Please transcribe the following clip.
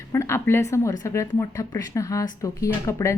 पण आपल्यासमोर सगळ्यात मोठा प्रश्न हा असतो की या कपड्यांचा.